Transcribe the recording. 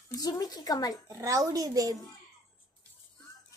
Jimikki Kammal, rowdy baby.